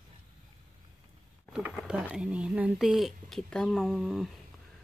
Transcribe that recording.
Tuba ini nanti kita mau.